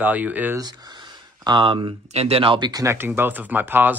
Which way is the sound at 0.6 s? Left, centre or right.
Right.